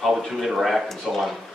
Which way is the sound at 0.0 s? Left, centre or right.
Centre.